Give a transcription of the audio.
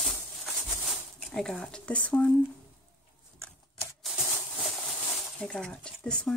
I got this one. I got this one.